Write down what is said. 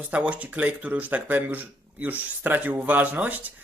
Pozostałości klej, który już, tak powiem, już stracił ważność.